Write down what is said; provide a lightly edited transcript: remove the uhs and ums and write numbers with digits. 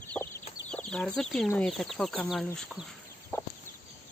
Bardzo pilnuje ta kwoka maluszków.